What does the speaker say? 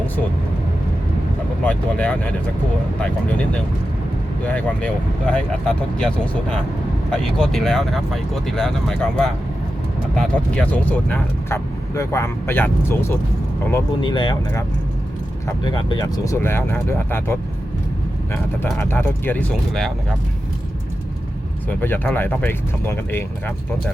งสุด ขับรถลอยตัวแล้วนะเดี๋ยวสักครู่ไต่ความเร็วนิดนึง เพื่อให้ความเร็วเพื่อให้อัตราทดเกียร์สูงสุดอ่ะไฟ eco ติดแล้วนะครับไฟ eco ติดแล้วนั่นหมายความว่า อัตราทดเกียร์สูงสุดนะขับด้วยความประหยัดสูงสุดของรถรุ่นนี้แล้วนะครับ ขับด้วยการประหยัดสูงสุดแล้วนะด้วยอัตราทด นะอัตราทดเกียร์ที่สูงสุดแล้วนะครับ ส่วนประหยัดเท่าไหร่ต้องไปคำนวณกันเองนะครับทดแต่